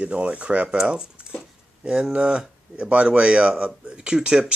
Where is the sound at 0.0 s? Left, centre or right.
Right.